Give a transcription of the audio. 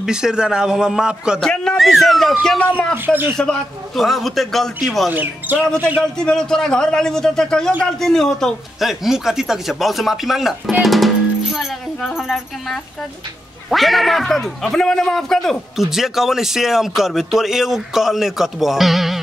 बिसरि जाना, अब हमरा माफ कर दे। केना बिसरि जाओ, केना माफ कर दू से बात? तोरा बुते गलती भ गेल। तोरा बुते गलती भेलो, तोरा घर वाली बुते त कहियो गलती नहीं होतौ। ए मुंह कथी तक छै, बाबू से माफी मांग ना। हमरा के माफ कर दू। केना माफ कर दू? अपने मने माफ कर दू। तू जे कहबो ने से हम करबे, तोर एगो कहल नहीं कतबो हम।